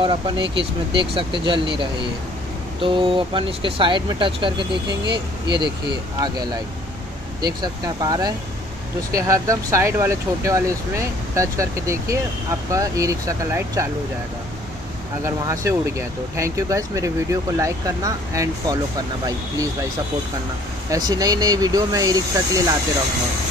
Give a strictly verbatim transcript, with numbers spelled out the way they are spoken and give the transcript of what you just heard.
और अपन एक इसमें देख सकते जल नहीं रहे ये, तो अपन इसके साइड में टच करके देखेंगे, ये देखिए आ गया लाइट, देख सकते हैं आप आ रहा है। तो उसके हरदम साइड वाले छोटे वाले इसमें टच करके देखिए, आपका ई रिक्शा का लाइट चालू हो जाएगा अगर वहाँ से उड़ गया तो। Thank you guys, मेरे वीडियो को लाइक करना एंड फॉलो करना भाई, प्लीज़ भाई सपोर्ट करना। ऐसी नई नई वीडियो मैं ई रिक्शा के लिए लाते रहूँगा।